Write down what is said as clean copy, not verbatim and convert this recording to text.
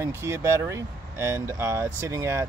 Kiya battery, and it's sitting at